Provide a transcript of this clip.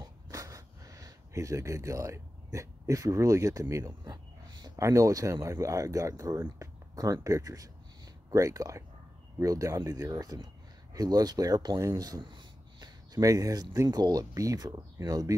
He's a good guy. If you really get to meet him. I know it's him. I got current pictures. Great guy. Real down to the earth. And he loves airplanes. And it's amazing. He has a thing called a beaver. You know, the